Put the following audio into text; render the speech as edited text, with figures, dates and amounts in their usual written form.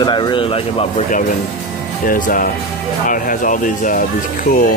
That I really like about Brickoven is how it has all these cool